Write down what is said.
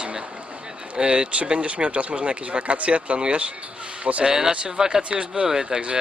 Czy będziesz miał czas może na jakieś wakacje? Planujesz? Po sezonie? Znaczy wakacje już były, także.